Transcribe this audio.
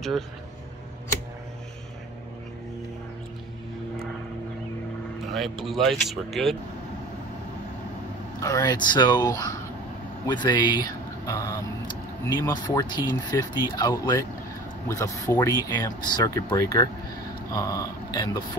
All right, blue lights, we're good. All right, so with a NEMA 14-50 outlet with a 40 amp circuit breaker and the